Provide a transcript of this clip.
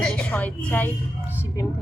স্বইচ্ছায় CPM.